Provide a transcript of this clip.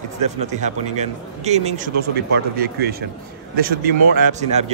It's definitely happening, and gaming should also be part of the equation. There should be more apps in